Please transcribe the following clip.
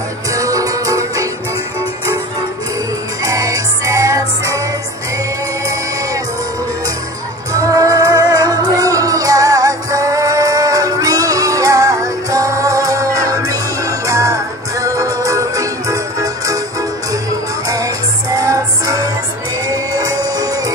Gloria, in excelsis Deo. Gloria, Gloria, Gloria, glory. In excelsis Deo.